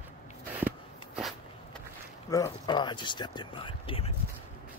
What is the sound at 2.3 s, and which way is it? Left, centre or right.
Speech, centre.